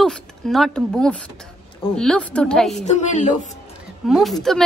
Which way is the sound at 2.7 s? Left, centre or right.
Centre.